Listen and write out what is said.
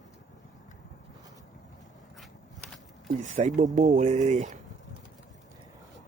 ใส่โบโบเลย